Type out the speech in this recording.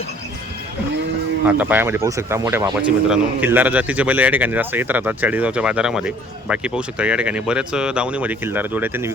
आता पायामध्ये पाहू शकता मोठ्या मापाची मित्रांनो. खिल्लार जातीचे बैल या ठिकाणी जास्त येत राहतात चाळीसगावच्या बाजारामध्ये. बाकी पाहू शकता, या ठिकाणी बरेच दावणीमध्ये खिल्लार जोड्या त्यांनी.